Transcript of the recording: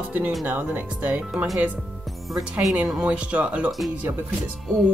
Afternoon now, the next day. My hair's retaining moisture a lot easier because it's all